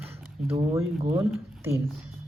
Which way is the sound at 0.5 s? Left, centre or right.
Centre.